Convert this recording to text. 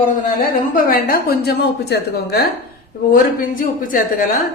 போகிறதுனால ரொம்ப வேண்டாம், கொஞ்சமாக உப்பு சேர்த்துக்கோங்க. இப்போ ஒரு பிஞ்சு உப்பு சேர்த்துக்கலாம்.